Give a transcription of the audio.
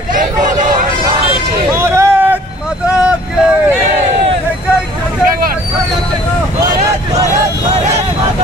Bharat Mata ki Jai. Jai Jai.